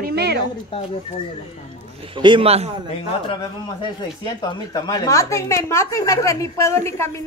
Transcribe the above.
Primero. Y más. En otra vez vamos a hacer 600 a 1000 tamales. Mátenme, mátenme, que ni puedo ni caminar.